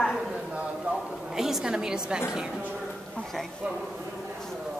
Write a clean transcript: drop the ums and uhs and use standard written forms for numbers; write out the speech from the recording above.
He's going to meet us back here. Okay.